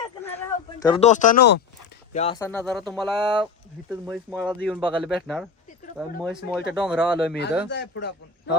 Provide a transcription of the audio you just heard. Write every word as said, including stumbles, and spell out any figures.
तर दोस्तानो, या असा नजारा तुम्हाला इथं म्हैस मॉलात येऊन बघायला भेटणार. तर म्हैस मॉलच्या डोंगरावर आलो मी इथं. पुढे आपण.